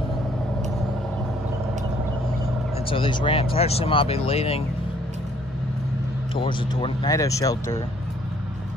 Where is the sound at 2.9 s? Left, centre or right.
Centre.